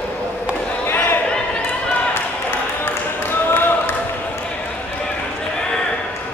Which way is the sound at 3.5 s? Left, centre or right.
Left.